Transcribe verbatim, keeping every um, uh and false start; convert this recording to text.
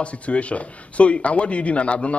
Situation. So, and what do you do in an abnormal